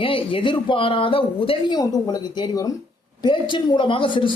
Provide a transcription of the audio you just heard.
எதிர்பாராத உதவியும் வந்து உங்களுக்கு தேடி வரும். பேச்சின் மூலமாக சிறு